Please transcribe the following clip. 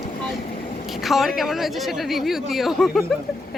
খাবার কেমন হয়েছে সেটা রিভিউ দিও।